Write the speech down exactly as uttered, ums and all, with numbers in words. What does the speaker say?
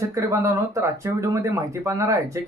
शेतकरी बांधवांनो, तर आजच्या व्हिडिओमध्ये माहिती पाहणार आहे जे.